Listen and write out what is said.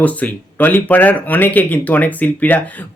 অবশ্যই টলিপাড়ার অনেকে কিন্তু অনেক শিল্পীরা।